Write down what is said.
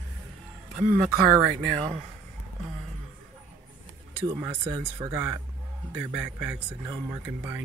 I'm in my car right now. Two of my sons forgot their backpacks and homework and binders.